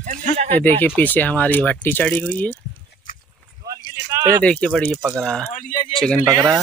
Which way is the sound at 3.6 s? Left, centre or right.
Right.